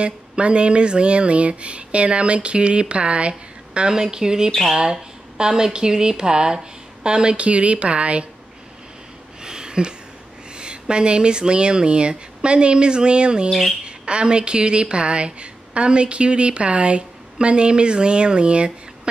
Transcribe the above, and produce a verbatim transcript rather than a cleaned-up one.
My name is Lynn Lynn, and I'm a cutie pie. I'm a cutie pie. I'm a cutie pie. I'm a cutie pie. My name is Lynn Lynn. My name is Lynn Lynn. I'm a cutie pie. I'm a cutie pie. My name is Lynn Lynn.